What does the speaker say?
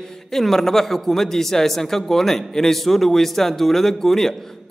In marnaba xukuumaddiisa aysan ka goonayn inay soo dhoweystaan dowlado gooniya.